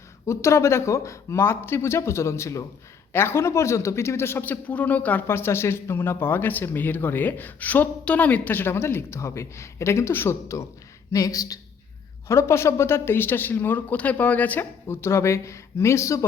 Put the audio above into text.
উত্তর হবে দেখো মাতৃপূজা প্রচলন ছিল। এখনও পর্যন্ত পৃথিবীতে সবচেয়ে পুরনো কার্পাস চাষের নমুনা পাওয়া গেছে মেহেরগড়ে। সত্য না মিথ্যা সেটা আমাদের লিখতে হবে, এটা কিন্তু সত্য। নেক্সট, হরপ্পা সভ্যতার 23টা শিলমোহর কোথায় পাওয়া গেছে? উত্তর হবে।